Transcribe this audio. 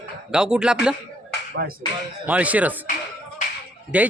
गाव कुठलं आपलं? माळशिरस. द्यायची.